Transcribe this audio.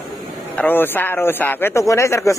Rusak, rusak. Kowe tukune rego.